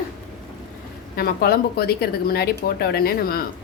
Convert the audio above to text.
நம்ம குழம்பு கொதிக்கிறதுக்கு முன்னாடி போட்ட உடனே நம்ம